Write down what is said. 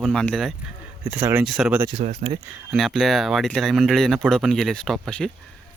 पण मांडलेला आहे. तिथे सगळ्यांची सरबताची सोय असणार आहे. आणि आपल्या वाडीतले काही मंडळी आहे ना, पुढं पण गेले स्टॉपपाशी.